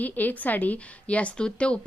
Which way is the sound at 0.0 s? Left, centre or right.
Left.